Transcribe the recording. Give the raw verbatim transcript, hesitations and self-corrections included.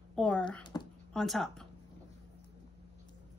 or on top.